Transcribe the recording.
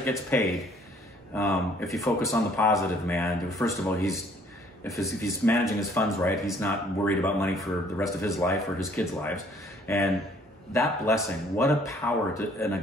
Gets paid. If you focus on the positive, man. First of all, if he's managing his funds right, he's not worried about money for the rest of his life or his kids' lives. And that blessing, what a power and a